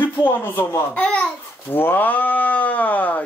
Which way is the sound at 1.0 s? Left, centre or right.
Centre.